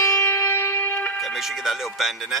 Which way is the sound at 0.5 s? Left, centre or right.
Left.